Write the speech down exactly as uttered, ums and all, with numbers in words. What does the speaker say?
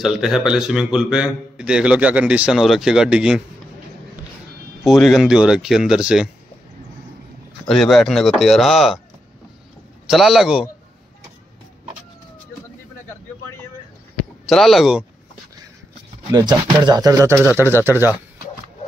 चलते हैं पहले स्विमिंग पूल पे। देख लो क्या कंडीशन हो रखी है गाड़ी की, पूरी गंदी हो रखी है अंदर से। और ये बैठने को तैयार। हाँ चला लगो, चला लगो, ले जा, चढ़ जा चढ़ जा चढ़ जा चढ़ जा चढ़ जा।